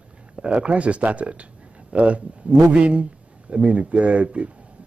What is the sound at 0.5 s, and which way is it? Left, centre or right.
A man's voice, right.